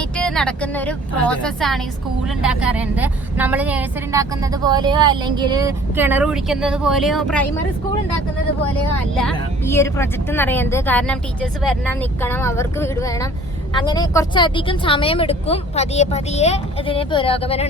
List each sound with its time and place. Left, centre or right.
0.0 s a woman's voice: centre
9.1 s speech: centre